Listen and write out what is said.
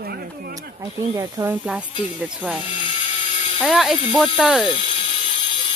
I think they're throwing plastic, that's why. Aya, it's bottle.